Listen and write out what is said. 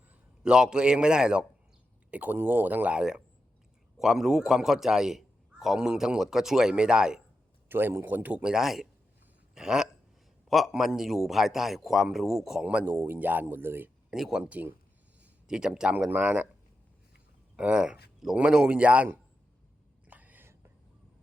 หลอกตัวเองไม่ได้หรอก ไอ้คนโง่ทั้งหลายอะ ความรู้ความเข้าใจของมึงทั้งหมดก็ช่วยไม่ได้ ช่วยให้มึงพ้นทุกข์ไม่ได้ นะฮะ เพราะมันอยู่ภายใต้ความรู้ของมโนวิญญาณหมดเลย อันนี้ความจริง ที่จำกันมานะ หลงมโนวิญญาณ